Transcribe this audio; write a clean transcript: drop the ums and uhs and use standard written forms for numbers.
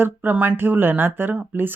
प्रमाण ठेवलं ना तर आपली.